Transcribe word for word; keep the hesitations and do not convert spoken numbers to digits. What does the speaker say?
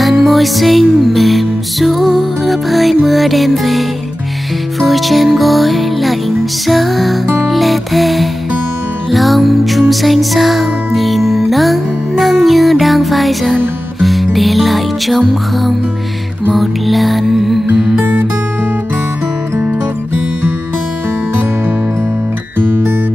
Làn môi xinh mềm rũ ướp hơi mưa đêm về, vui trên gối lạnh giấc lê thê. Lòng chung xanh sao nhìn nắng, nắng như đang phai dần, để lại trống không một lần.